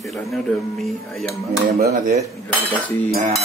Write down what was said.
Tampilannya udah mie ayam banget. Mie ayam banget ya. Tinggal dikasih. Nah.